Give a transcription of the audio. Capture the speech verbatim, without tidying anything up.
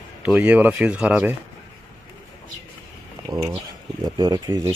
तो ये वाला फ्यूज़ ख़राब है और यहाँ पे और एक फ्यूज़ है।